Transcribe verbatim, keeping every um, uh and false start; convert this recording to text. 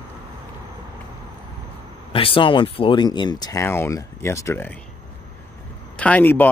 I saw one floating in town yesterday. Tiny body.